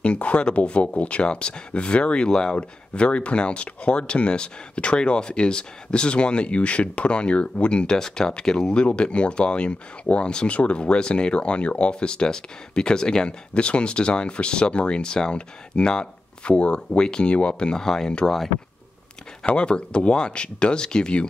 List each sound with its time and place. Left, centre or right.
0.0 s speech: left
2.5 s speech: left
19.4 s speech: left